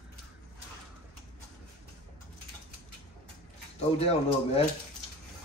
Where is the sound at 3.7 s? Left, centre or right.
Centre.